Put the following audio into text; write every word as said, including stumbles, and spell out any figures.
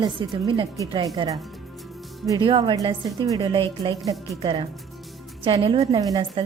लस्सी तुम्ही नक्की ट्राय करा. व्हिडिओ आवडला असेल तर व्हिडिओला एक लाईक नक्की करा. चॅनेलवर नवीन असाल.